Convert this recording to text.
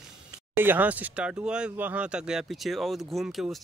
यहाँ से स्टार्ट हुआ है, वहाँ तक गया पीछे और घूम के उस।